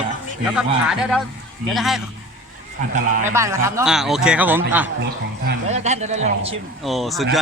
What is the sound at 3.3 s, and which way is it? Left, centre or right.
Speech, centre.